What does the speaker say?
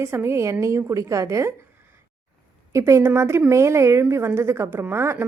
சமயம் எண்ணெயும் குடிக்காது. இப்போ இந்த மாதிரி மேலே எழும்பி வந்ததுக்கப்புறமா.